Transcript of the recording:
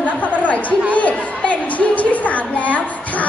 และความอร่อยที่นี่เป็นที่ที่ 3 แล้ว